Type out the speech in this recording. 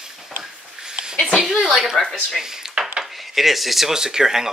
It's usually like a breakfast drink. It is. It's supposed to cure hangover.